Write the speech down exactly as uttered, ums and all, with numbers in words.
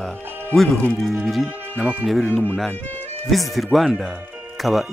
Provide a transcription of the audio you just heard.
W'ibihumbi bibiri na makumyabiri n'umunani. Visit Rwanda ikaba.